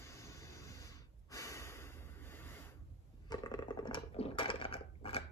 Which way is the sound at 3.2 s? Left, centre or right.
Centre.